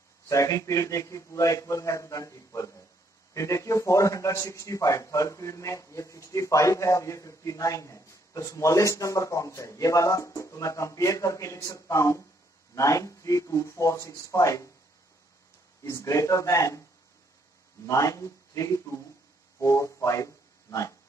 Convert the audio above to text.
Second period देखिए पूरा equal है तो then equal है। फिर देखिए 465 थर्ड पीरियड में ये 65 है और ये 59 है, तो स्मॉलेस्ट नंबर कौन सा है, ये वाला। तो मैं कंपेयर करके लिख सकता हूँ 932465 is greater than 932459।